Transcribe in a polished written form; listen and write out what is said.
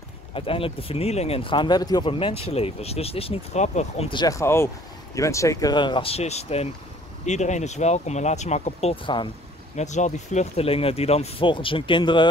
Uiteindelijk de vernieling ingaan. We hebben het hier over mensenlevens. Dus het is niet grappig om te zeggen, oh, je bent zeker een racist en iedereen is welkom en laat ze maar kapot gaan. Net als al die vluchtelingen die dan vervolgens hun kinderen